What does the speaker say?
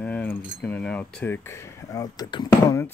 And I'm just going to now take out the components.